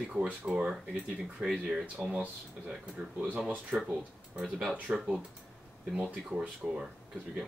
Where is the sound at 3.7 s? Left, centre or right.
Right.